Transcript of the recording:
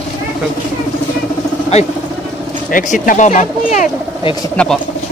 Ay, exit na po, ma'am. Saan po yan? Exit na po.